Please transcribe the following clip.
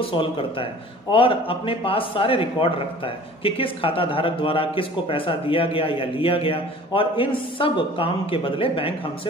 Solve करता है और अपने पास सारे रिकॉर्ड रखता है कि किस खाता धारक द्वारा किसको पैसा दिया गया या लिया गया, और इन सब काम के बदले बैंक हमसे।